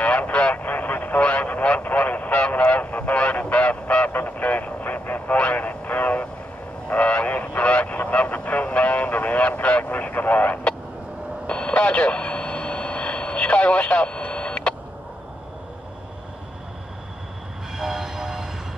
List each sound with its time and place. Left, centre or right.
0.0 s vehicle: left
0.7 s vehicle: left
1.2 s a sound: left
3.2 s honk: left
5.4 s vehicle: left
6.9 s a sound: left
11.4 s radio: left
14.3 s printer: left
17.7 s train: centre